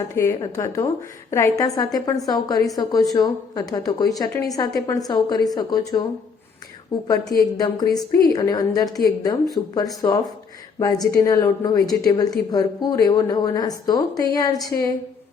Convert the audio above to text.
સાથે અથવા તો રાયતા સાથે પણ સર્વ કરી શકો છો અથવા તો કોઈ ચટણી સાથે પણ સર્વ કરી શકો છો. ઉપરથી એકદમ ક્રિસ્પી અને અંદરથી એકદમ સુપર સોફ્ટ બાજરીના લોટનો વેજીટેબલથી ભરપૂર એવો નવો નાસ્તો તૈયાર છે.